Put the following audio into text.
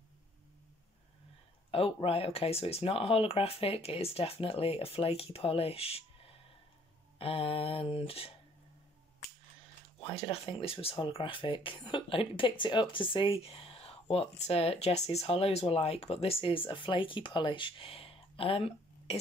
Oh, right, okay, so it's not a holographic, it is definitely a flaky polish. And why did I think this was holographic? I only picked it up to see what Jessie's holos were like, but this is a flaky polish. Is